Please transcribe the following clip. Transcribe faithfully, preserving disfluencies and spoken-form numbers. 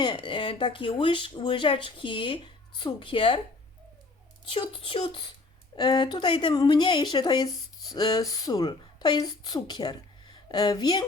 Takie łyż, łyżeczki cukier, ciut, ciut, tutaj ten mniejszy to jest sól, to jest cukier. Większy.